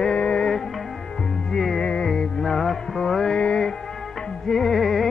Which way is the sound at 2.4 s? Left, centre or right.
Centre.